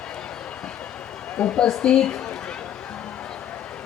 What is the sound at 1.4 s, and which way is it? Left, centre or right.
Speech, centre.